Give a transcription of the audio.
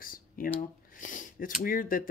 You know, it's weird that